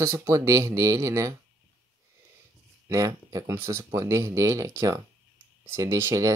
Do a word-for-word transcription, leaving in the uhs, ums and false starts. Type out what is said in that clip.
Fosse o poder dele, né? Né? É como se fosse o poder dele aqui, ó. Você deixa ele.